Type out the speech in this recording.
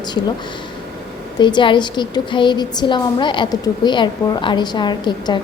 ছিল। তো এই যে আরিশকে একটু খাইয়ে দিচ্ছিলাম আমরা, এতটুকুই। এরপর আরিশ আর কেকটা